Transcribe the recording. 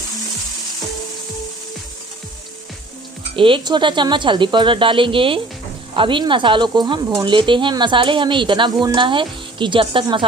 1 छोटा चम्मच हल्दी पाउडर डालेंगे। अब इन मसालों को हम भून लेते हैं। मसाले हमें इतना भूनना है कि जब तक मसाला